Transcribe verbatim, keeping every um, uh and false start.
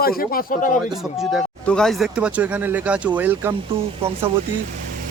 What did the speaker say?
সবকিছু দেখ। তো গাইস, দেখতে পাচ্ছ এখানে লেখা আছে welcome to Kangsabati.